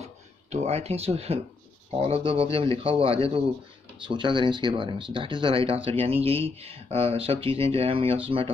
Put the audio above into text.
तो I think so all of the above जब लिखा हुआ आ जाए तो सोचा करें इसके बारे में। So that is the right answer. यानी यही सब चीज़ें जो है मियोसिस।